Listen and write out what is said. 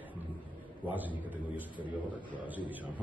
quasi di categoria superiore, quasi diciamo.